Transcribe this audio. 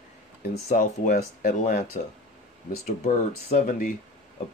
in southwest Atlanta. Mr. Byrd, 70,